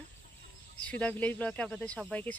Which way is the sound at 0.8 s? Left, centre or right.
Centre.